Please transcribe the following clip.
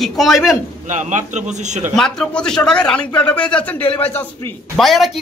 কি কমাইবেন? না, মাত্র 2500 টাকা। মাত্র 2500 টাকায় রানিং পেয়ারটা পেয়ে যাচ্ছেন, delivery charge free. ভাইয়ারা কি?